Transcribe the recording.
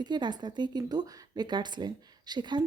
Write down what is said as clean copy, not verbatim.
দিকে রাস্তাতেই কিন্তু ডেকার্স লেন। সেখান।